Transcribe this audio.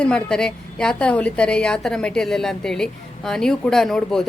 ಮಾಡ್ತಾರೆ, ಯಾವ ಥರ ಹೊಲಿತಾರೆ, ಯಾವ ಥರ ಮೆಟೀರಿಯಲ್ ಎಲ್ಲ ಅಂತೇಳಿ ನೀವು ಕೂಡ ನೋಡ್ಬೋದು.